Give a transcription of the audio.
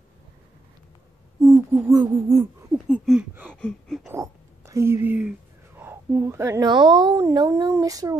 No, no, no, Mr.